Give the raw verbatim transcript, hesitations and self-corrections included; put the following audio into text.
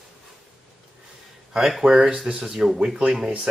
Hi Aquarius, this is your weekly May second.